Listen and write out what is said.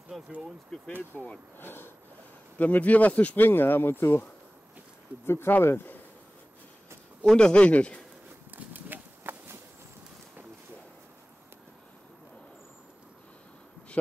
Für uns gefällt worden. Damit wir was zu springen haben und zu krabbeln. Und es regnet.